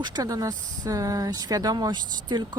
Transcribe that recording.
Puszcza do nas świadomość tylko.